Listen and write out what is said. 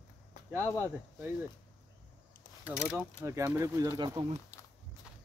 क्या बात है, सही है। मैं बताऊँ, मैं कैमरे को इधर करता हूँ मैं।